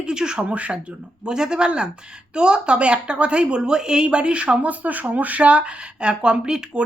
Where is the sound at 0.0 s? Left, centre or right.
Centre.